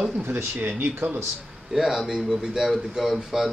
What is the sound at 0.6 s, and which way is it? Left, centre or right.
Speech, right.